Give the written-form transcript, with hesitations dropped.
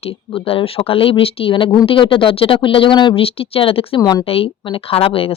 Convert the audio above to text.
বুধবারের সকালেই বৃষ্টি, মানে ঘুম থেকে উঠে দরজাটা খুললে যখন আমি বৃষ্টির চেহারা দেখছি মনটাই মানে খারাপ হয়ে গেছে।